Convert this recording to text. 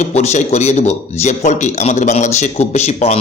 পরিচয় করিয়ে দেব যে ফলটি আমাদের বাংলাদেশে খুব বেশি পাওয়া।